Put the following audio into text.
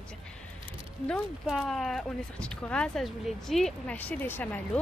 Donc bah on est sorti de Cora, ça je vous l'ai dit, on a acheté des chamallows.